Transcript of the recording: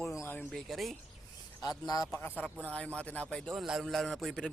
Yung aming bakery. At napakasarap po ng aming mga tinapay doon, lalo-lalo na po yung